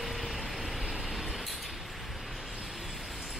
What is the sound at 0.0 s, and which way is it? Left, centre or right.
Vehicle, centre.